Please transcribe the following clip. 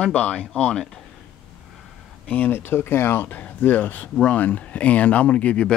By on it, and it took out this run, and I'm going to give you a